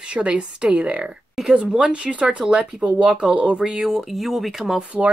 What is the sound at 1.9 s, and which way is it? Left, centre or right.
Speech, right.